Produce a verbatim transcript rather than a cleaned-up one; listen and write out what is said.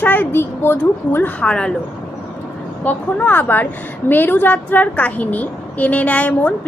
দিকবধূ কুল হারালো। কখনো আবার মেরুযাত্রার কাহিনী টেনে নেয় মন।